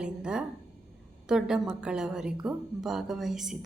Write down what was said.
ದೊಡ್ಡ ಮಕ್ಕಳವರೆಗೂ ಭಾಗವಹಿಸಿದರು.